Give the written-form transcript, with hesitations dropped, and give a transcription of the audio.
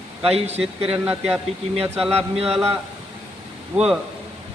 काही शेतकऱ्यांना त्या पीक विम्याचा लाभ मिळाला व.